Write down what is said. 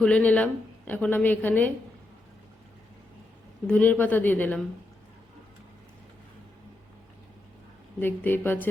খুলে নিলাম। এখন আমি এখানে ধনের পাতা দিয়ে দিলাম। দেখতেই পাচ্ছেন।